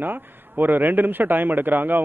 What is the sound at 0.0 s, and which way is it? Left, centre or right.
A man's voice, right.